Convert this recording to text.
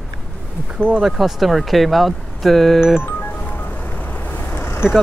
Cool, the customer came out to pick up.